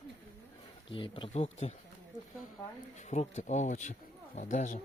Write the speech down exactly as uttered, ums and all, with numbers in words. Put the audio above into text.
Є і продукти, фрукти, овочі, одежа.